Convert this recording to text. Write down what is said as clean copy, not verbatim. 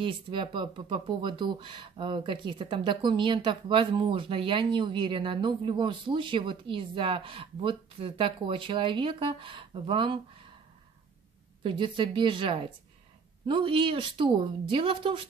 Действия по поводу каких-то там документов, возможно, я не уверена, но в любом случае вот из-за вот такого человека вам придется бежать. Ну и что? Дело в том, что